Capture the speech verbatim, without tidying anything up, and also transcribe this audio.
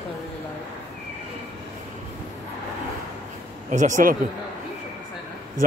I really like. Is that still open? Shopping centre. Is that